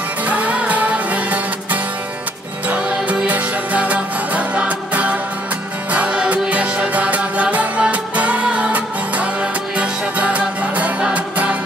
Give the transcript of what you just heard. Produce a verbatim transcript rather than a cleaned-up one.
Amen. Aleluja, šabala, bala, bam, bam. Aleluja, šabala, bala, bam, bam. Aleluja, šabala, bala, bam, bam.